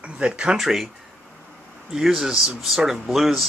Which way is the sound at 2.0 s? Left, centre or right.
Centre.